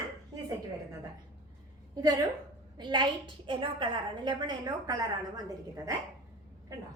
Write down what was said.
ഈ സെറ്റ് വരുന്നത്. ഇതൊരു ലൈറ്റ് യെല്ലോ കളറാണ്, ലെമൺ യെല്ലോ കളറാണ് വന്നിരിക്കുന്നത്. കണ്ടോ?